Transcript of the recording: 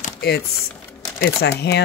It's a hand.